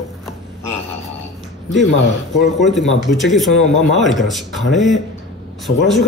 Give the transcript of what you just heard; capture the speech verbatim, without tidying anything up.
うんうんうん。でまあこれこれってまあぶっちゃけその、まあ、周りから金そこら中。